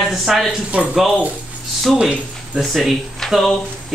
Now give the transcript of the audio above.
Decided to forego suing the city, though.